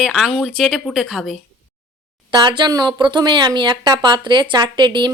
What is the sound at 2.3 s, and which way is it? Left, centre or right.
A woman's voice, centre.